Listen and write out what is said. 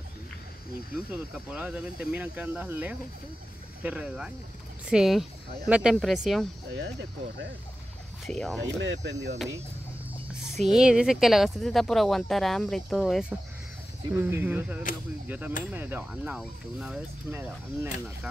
Sí. Incluso los caporales también te miran que andas lejos, ¿sí? Te regañan. Sí, allá meten presión. Allá es de correr. Sí, hombre. Ahí me dependió a mí. Sí, dice que la gastritis está por aguantar hambre y todo eso. Sí, porque yo, ¿sabes? Me fui, yo también me daba, no, una vez me daban en la